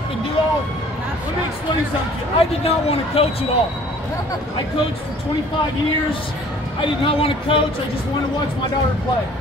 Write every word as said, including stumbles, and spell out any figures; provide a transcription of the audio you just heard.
And do all. Let me explain something to you. I did not want to coach at all. I coached for twenty-five years. I did not want to coach. I just wanted to watch my daughter play.